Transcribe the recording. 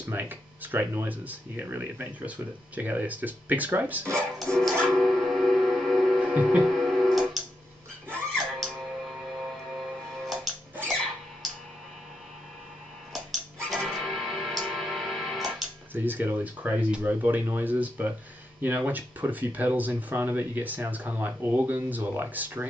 Make straight noises. You get really adventurous with it. Check out this, just pick scrapes. So you just get all these crazy robot-y noises, but you know, once you put a few pedals in front of it, you get sounds kind of like organs or like strings.